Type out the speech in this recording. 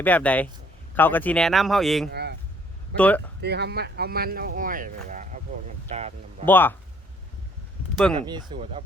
แบบใดเขาก็สิแนะนำเฮาเอง ตัว ที่เขามาเอามันเอาอ้อยนี่ล่ะเอาพวกน้ำตาลน้ำหวาน บ่เบิ่ง มีสูตรเอา